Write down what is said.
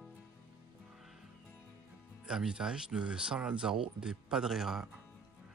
Ermitage de San Lazzaro de Pedreira.